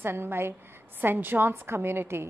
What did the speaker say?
And my St. John's community.